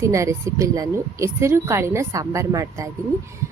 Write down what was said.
ರೆಸಿಪಿಲಿ ನಾನು ಹೆಸರು ಕಾಳಿನ ಸಾಂಬಾರು ಮಾಡ್ತಾಯಿದ್ದೀನಿ.